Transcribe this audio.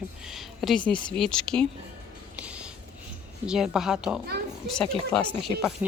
Різні свічки. Є багато всяких класних і пахня.